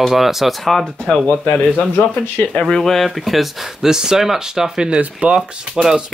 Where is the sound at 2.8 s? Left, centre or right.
Centre.